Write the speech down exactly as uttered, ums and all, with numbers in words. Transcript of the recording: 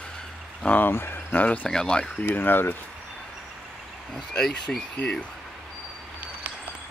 Um, another thing I'd like for you to notice, that's A C Q.